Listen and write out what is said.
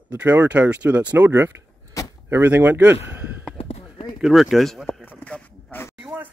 The trailer tires through that snowdrift. Everything went good. Good work, guys.